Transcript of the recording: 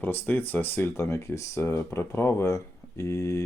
Простий, це сіль, там якісь приправи і.